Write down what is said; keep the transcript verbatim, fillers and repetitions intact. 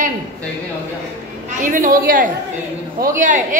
Even हो गया है, हो गया है।